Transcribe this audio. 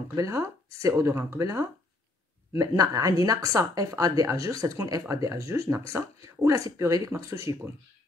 غنقبلها، CO2 غنقبلها. عندي ناقصه FADH2، ستكون FADH2 ناقصه، و l'acide pyruvique ما خصوش يكون.